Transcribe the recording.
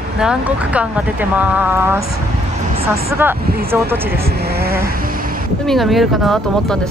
南国感が出てます。さすがリゾート地ですね。海が見えるかなと思ったんです。